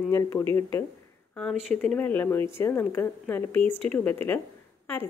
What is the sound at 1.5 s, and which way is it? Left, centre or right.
Speech, right.